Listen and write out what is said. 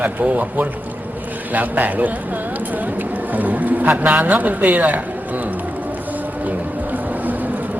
ผัดปู ขอบคุณ แล้วแต่ลูก ผัดนานเนอะเป็นปีเลยอ่ะ อืม จริง